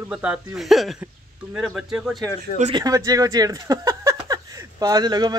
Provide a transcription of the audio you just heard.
बताती हूँ। तुम मेरे बच्चे को छेड़ते हो। उसके बच्चे को छेड़ते हो। पास लगो। मैं।